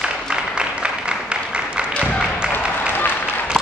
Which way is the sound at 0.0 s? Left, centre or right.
Centre.